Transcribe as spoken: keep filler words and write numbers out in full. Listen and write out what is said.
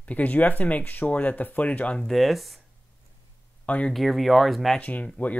Because you have to make sure that the footage on this, on your Gear V R, is matching what your